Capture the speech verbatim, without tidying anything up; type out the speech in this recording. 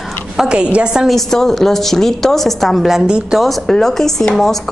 Ok, ya están listos los chilitos, están blanditos. Lo que hicimos